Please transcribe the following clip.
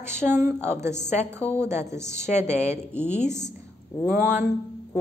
Fraction of the circle that is shaded is 1.